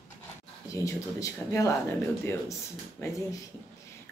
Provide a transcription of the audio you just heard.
Gente, eu tô descabelada, meu Deus. Mas enfim.